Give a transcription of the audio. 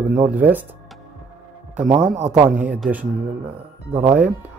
بالنورد فيست، تمام. أعطاني هي قديش الضرائب.